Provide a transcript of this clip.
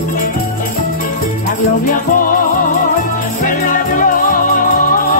La gloria por la gloria.